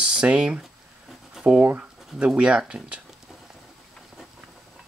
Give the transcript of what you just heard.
Same for the reactant.